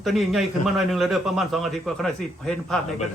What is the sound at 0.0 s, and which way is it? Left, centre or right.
A man's voice, centre.